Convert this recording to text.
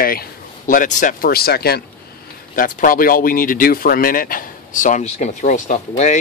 Okay, let it set for a second. That's probably all we need to do for a minute. So I'm just going to throw stuff away.